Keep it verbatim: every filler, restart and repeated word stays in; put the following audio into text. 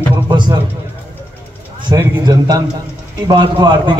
परबतसर शहर की जनता की बात को हार्दिक।